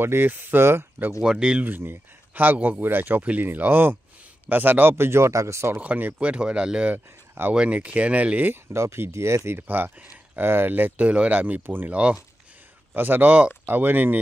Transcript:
ီၤဒ့သၢ ဒီးကဝီၤဒ့လွံၢ်န့ၣ် ဟးဂီၤကွံာ်ဝဲဒၣ်ကၠီဖဲလံန့ၣ်လီၤ. ဘၣ်ဆၣ်ဒီးပယီၤတၢ်ကစီၣ်တခီန့ၣ် ကွဲးထီၣ်ဝဲဒၣ်လၢ အဝဲန့ၣ် KNLA ဒီး PDF သ့ၣ်တဖၣ် လဲၤတၢၤလီၤဝဲဒၣ်မ့ၣ်ပိၢ်န့ၣ်လီၤ. ဘၣ်ဆၣ်ဒီးအဝဲန့ၣ်န့